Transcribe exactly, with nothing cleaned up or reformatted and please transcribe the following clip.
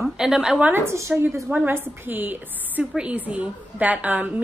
And um, I wanted to show you this one recipe, super easy, that um,